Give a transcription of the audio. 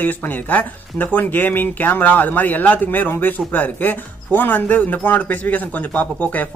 Use பண்ணியிருக்கேன். இந்த phone gaming, camera அது மாதிரி எல்லாத்துக்குமே ரொம்பவே சூப்பரா இருக்கு. ஃபோன் வந்து இந்த ஃபோனோட ஸ்பெசிஃபிகேஷன் கொஞ்சம் பார்ப்போம். போக்கோ.